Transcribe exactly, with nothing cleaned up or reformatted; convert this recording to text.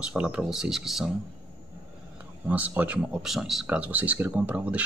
Posso falar para vocês que são umas ótimas opções. Caso vocês queiram comprar, eu vou deixar.